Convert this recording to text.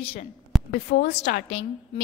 Before starting,